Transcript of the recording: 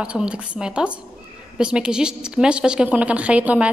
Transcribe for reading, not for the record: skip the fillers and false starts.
قطعتهم ديك السميطات باش ما كيجيش التكماش فاش كنكونوا كنخيطوا مع.